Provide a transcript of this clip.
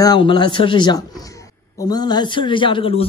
现在我们来测试一下，这个螺丝。